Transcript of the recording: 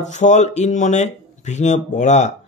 Fall in মানে ভেঙে পড়া।